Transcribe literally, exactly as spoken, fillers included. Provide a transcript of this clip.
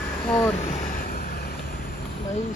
और भाई।